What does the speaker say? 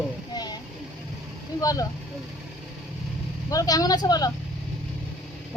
হ্যাঁ, তুমি বলো, বলো কেমন আছো বলো।